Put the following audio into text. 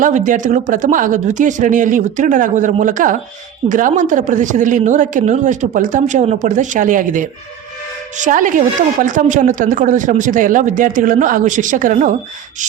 ವಿದ್ಯಾರ್ಥಿಗಳು ಪ್ರಥಮ ಹಾಗೂ ದ್ವಿತೀಯ ಶ್ರೇಣಿಯಲ್ಲಿ ಉತ್ತೀರ್ಣರಾಗುವುದರ ಮೂಲಕ ಗ್ರಾಮಾಂತರ ಪ್ರದೇಶದಲ್ಲಿ 100ಕ್ಕೆ 100ರಷ್ಟು ಫಲಿತಾಂಶವನ್ನು ಪಡೆದ ಶಾಲೆಯಾಗಿದೆ. ಶಾಲೆಗೆ ಉತ್ತಮ ಫಲಿತಾಂಶವನ್ನು ತಂದುಕೊಡಲು ಶ್ರಮಿಸಿದ ಎಲ್ಲ ವಿದ್ಯಾರ್ಥಿಗಳನ್ನು ಹಾಗೂ ಶಿಕ್ಷಕರನ್ನು.